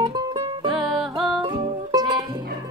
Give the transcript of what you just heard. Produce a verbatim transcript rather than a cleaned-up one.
The whole day.